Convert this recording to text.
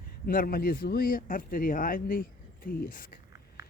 Нормалізує артеріальний тиск.